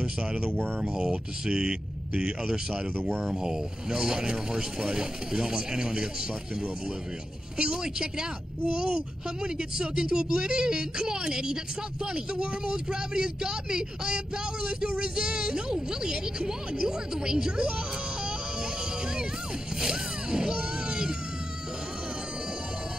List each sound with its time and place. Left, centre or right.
0.0 s speech: right
7.5 s speech: right
19.8 s speech: right